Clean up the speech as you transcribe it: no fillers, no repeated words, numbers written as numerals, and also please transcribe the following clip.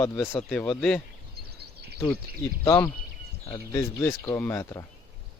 Висоти води тут і там десь близько метра.